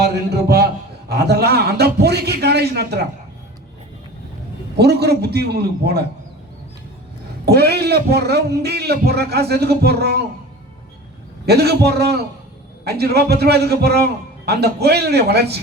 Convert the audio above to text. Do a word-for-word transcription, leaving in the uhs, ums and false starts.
ரெண்டு ரூபாய் அதெல்லாம் அந்த பொறுக்கி காலேஜ் நடத்துறான். பொறுக்கிற புத்தி உங்களுக்கு போல. கோயில்ல போடுற, உண்டியல்ல போடுற காசு எதுக்கு போடுறோம்? எதுக்கு போடுறோம்? அஞ்சு ரூபாய் பத்து ரூபாய் எதுக்கு போடுறோம்? அந்த கோயிலுடைய வளர்ச்சி.